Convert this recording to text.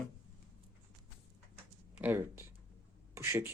Evet. Bu şekilde.